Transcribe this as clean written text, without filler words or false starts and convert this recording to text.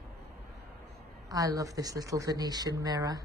I love this little Venetian mirror.